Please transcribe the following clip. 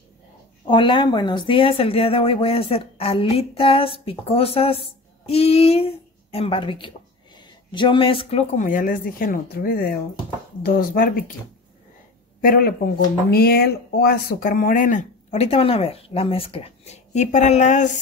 Hola, buenos días. El día de hoy voy a hacer alitas picosas y en barbecue. Yo mezclo, como ya les dije en otro video, dos barbecue, pero le pongo miel o azúcar morena. Ahorita van a ver la mezcla. Y para las